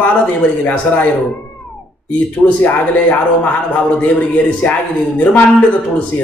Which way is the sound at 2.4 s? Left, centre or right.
Left.